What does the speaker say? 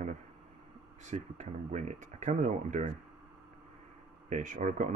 Kind of see if we kind of wing it. I kind of know what I'm doing, ish, or I've got an